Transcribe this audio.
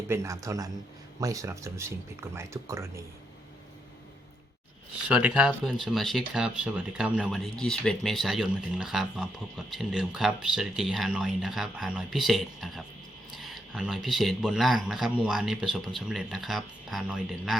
เวียดนามเท่านั้น ไม่สนับสนุนสิ่งผิดกฎหมายทุกกรณี สวัสดีครับเพื่อนสมาชิกครับ สวัสดีครับในวันที่ 21 เมษายนมาถึงแล้วครับ มาพบกับเช่นเดิมครับสถิติฮานอยนะครับฮานอยพิเศษนะครับ ฮานอยพิเศษบนล่างนะครับเมื่อวานนี้ประสบผลสำเร็จนะครับฮานอยเด่นล่าง